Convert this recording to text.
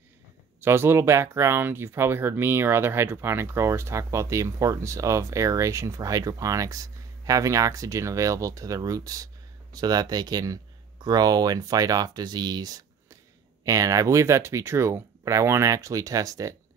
So as a little background, you've probably heard me or other hydroponic growers talk about the importance of aeration for hydroponics, having oxygen available to the roots so that they can grow and fight off disease. And I believe that to be true, but I want to actually test it.